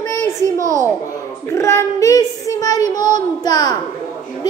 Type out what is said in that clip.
Grandissima rimonta.